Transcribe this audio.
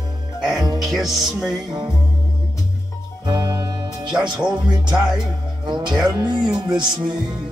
And kiss me. Just hold me tight and tell me you miss me.